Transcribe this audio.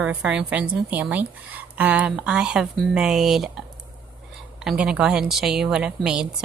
Referring friends and family. I have made, I'm going to go ahead and show you what I've made.